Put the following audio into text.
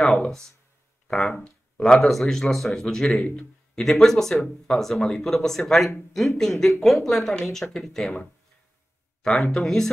Aulas, tá? Lá das legislações do direito. E depois você fazer uma leitura, você vai entender completamente aquele tema, tá? Então, isso.